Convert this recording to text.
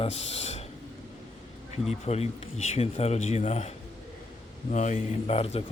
Filippo Lippi, Święta Rodzina. No i bardzo